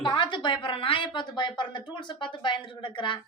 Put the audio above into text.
பார்த்து பயப்படுறான், நாயை பார்த்து பயப்படுறான், இந்த டூல்ஸை பார்த்து பயந்துட்டு கிடக்குறான்.